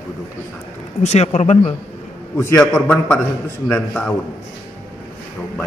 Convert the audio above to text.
2021. Usia korban berapa? Usia korban pada saat itu 9 tahun.